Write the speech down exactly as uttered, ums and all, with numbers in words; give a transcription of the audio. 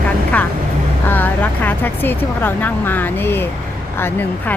กันค่ะเอ่อราคาแท็กซี่ที่พวกเรานั่งมานี่